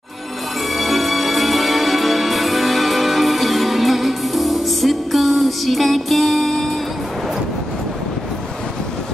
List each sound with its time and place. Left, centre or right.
0.7 s music: centre